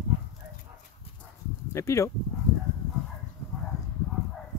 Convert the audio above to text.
Me piro.